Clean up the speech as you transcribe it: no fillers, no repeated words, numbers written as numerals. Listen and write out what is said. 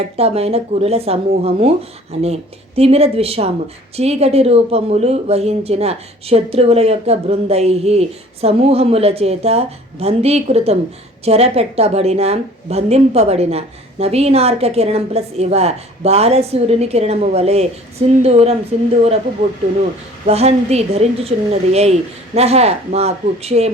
దట్టమైన కురుల సమూహము అని. తిమిర ద్విషాం చీకటి రూపములు వహించిన శత్రువుల యొక్క బృందైహి సమూహముల చేత బందీకృతం చెరపెట్టబడిన బంధింపబడిన. నవీనార్క కిరణం ప్లస్ ఇవ బాలసూర్యుని కిరణము వలె సింధూరం సింధూరపు బొట్టును వహంతి ధరించుచున్నది అయి నహ మాకు క్షేమ.